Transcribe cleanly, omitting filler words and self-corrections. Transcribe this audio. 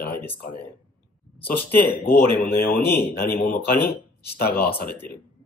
ゃないですかね。そして、ゴーレムのように何者かに従わされてる。